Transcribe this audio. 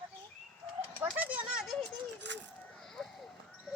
বসা দিও না, দেখি দেখি দেখি।